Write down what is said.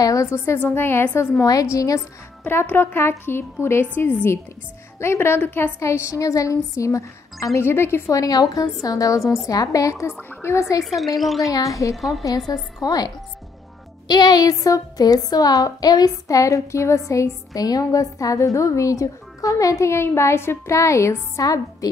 Elas, vocês vão ganhar essas moedinhas para trocar aqui por esses itens. Lembrando que as caixinhas ali em cima, à medida que forem alcançando, elas vão ser abertas e vocês também vão ganhar recompensas com elas. E é isso, pessoal. Eu espero que vocês tenham gostado do vídeo. Comentem aí embaixo pra eu saber.